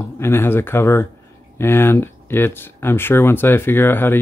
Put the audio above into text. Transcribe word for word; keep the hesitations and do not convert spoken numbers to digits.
And it has a cover, and it's, I'm sure once I figure out how to